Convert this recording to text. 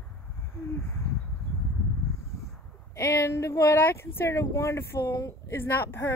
And what I consider wonderful is not perfect.